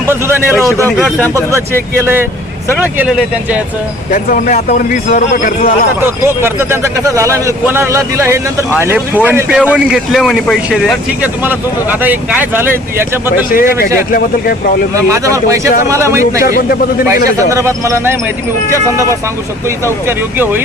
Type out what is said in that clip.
Sample सुद्धा नेलं होतं, ब्लड सॅम्पल सुद्धा चेक केलंय, सगळं केलेलं आहे त्यांच्या याचं. त्यांचं म्हणणं आहे आतापर्यंत 20,000 रुपये खर्च झाला. आता तो खर्च त्यांचा कसा झाला, म्हणजे कोणाला दिला हे नंतर आणि फोन पे होऊन घेतले म्हणे पैसे ते. बरं, ठीक आहे, तुम्हाला आता हे काय झालंय याच्याबद्दल पैसे घेतल्याबद्दल काही प्रॉब्लेम नाही. माझा पण पैशाचं मला माहित नाही. उपचार कोणत्या पद्धतीने केले? पैशा संदर्भात मला नाही माहिती. मी उपचार संदर्भात सांगू शकतो, हिचा उपचार योग्य होईल.